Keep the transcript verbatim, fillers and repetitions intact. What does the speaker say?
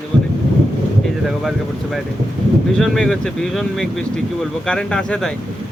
জীবনে। এই যে দেখো বাজকা পড়ছে বাইরে, ভীষণ মেঘ হচ্ছে, ভীষণ মেঘ বৃষ্টি, কি বলবো। কারেন্ট আছে তাই।